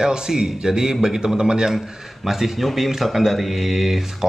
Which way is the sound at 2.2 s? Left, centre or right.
Centre.